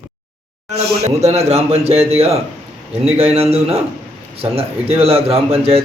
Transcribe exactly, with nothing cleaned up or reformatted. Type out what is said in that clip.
నూతన గ్రామ పంచాయతీగా ఎన్నికైనందున సంఘ ఇటీవల గ్రామ పంచాయతీ.